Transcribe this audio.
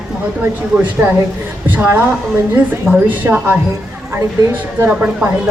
महत्त्वाची गोष्ट आहे. शाळा म्हणजेच भविष्य आहे आणि देश जर आपण पाहिलं.